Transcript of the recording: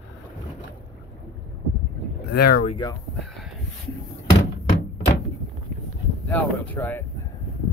There we go. Now we'll try it.